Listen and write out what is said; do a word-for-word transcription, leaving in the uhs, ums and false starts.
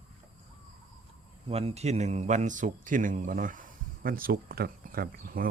วันที่หนึ่งวันศุกร์ที่หนึ่งบ่เนาะ วันศุกร์ครับครับหวย